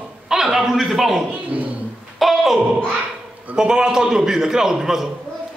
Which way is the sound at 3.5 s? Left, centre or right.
Centre.